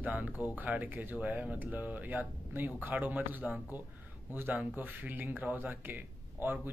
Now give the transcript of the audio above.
दांत को उखाड़ के जो है मतलब, या नहीं उखाड़ो मत उस दांत को, उस दांत को फिलिंग कराओ जाके। और कुछ।